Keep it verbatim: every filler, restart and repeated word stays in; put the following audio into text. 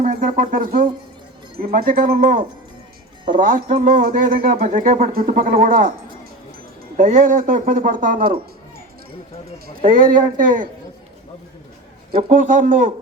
మీ అందరికీ కూడా తెలుసు, ఈ మధ్యకాలంలో రాష్ట్రంలో అదేవిధంగా మా జగ్గయ్యపేట చుట్టుపక్కల కూడా డయేరియాతో ఇబ్బంది పడతా ఉన్నారు. డయేరియా అంటే ఎక్కువ సార్లు.